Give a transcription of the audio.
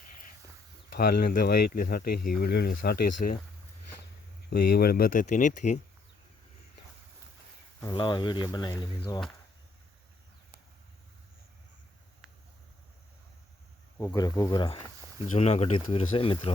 ફાલની દવા એટલી છાંટી, હીવડીની છાંટી છે, કોઈ ઈવળ બતાવતી નથી. લાવા વીડિયો બનાવી લીધી. જો ઘૂઘરા ઘૂઘરા જૂનાગઢી તુર છે મિત્રો.